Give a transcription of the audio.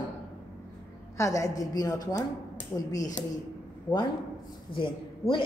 هذا عندي ال P naught 1 وال P 3 1. زين. وال.